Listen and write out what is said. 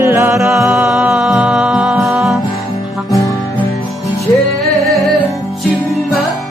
몰라라. 객진마.